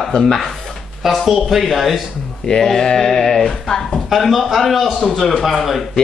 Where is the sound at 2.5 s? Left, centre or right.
Centre.